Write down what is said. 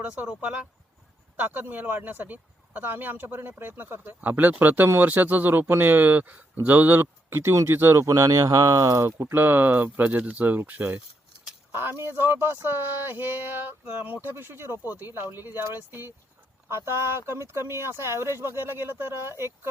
थोडंसं रोपाला ताकद मिळेल वाढण्यासाठी. आता आम्ही आमच्या परीने प्रयत्न करतोय. आपल्या प्रथम वर्षाचंच रोपण हे जवळजवळ किती उंचीचं रोपण आहे आणि हा कुठला प्रजातीचा वृक्ष आहे? आम्ही जवळपास हे मोठ्या पिशवीची रोपं होती लावलेली ज्यावेळेस ती आता कमीत कमी असं ॲव्हरेज बघायला गेलं तर एक.